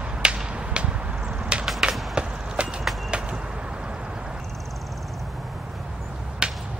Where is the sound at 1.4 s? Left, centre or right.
Right.